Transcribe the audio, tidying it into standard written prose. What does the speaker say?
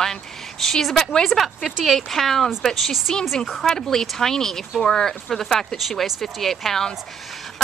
She's weighs about 58 pounds, but she seems incredibly tiny for the fact that she weighs 58 pounds.